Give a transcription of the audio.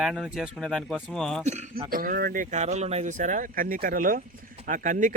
Land చేసుకునే దానికోసము అక్కడ ఉన్నటువంటి కర్రలు ఉన్నాయి చూసారా, కంది కర్రలు. ఆ కంది.